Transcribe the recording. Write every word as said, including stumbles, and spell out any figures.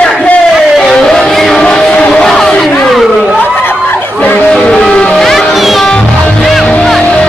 Hey, one, two, one, two, one, two. Thank you.